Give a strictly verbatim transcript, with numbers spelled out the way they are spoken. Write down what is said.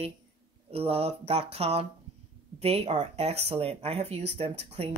love dot com. They are excellent. I have used them to clean.